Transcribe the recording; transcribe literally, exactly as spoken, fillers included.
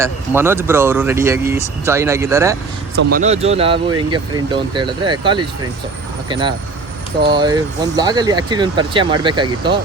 Manoj bro ಅವರು ರೆಡಿಯಾಗಿ join ಆಗಿದ್ದಾರೆ. ಸೊ ಮನೋಜು ನಾವು ಹೆಂಗೆ ಫ್ರೆಂಡು ಅಂತ ಹೇಳಿದ್ರೆ ಕಾಲೇಜ್ ಫ್ರೆಂಡ್ಸು, ಓಕೆನಾ? ಸೊ ಒಂದು ವ್ಲಾಗಲ್ಲಿ ಆ್ಯಕ್ಚುಲಿ ಒಂದು ಪರಿಚಯ ಮಾಡಬೇಕಾಗಿತ್ತು.